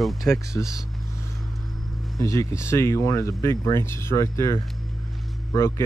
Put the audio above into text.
Texas. As you can see, one of the big branches right there broke.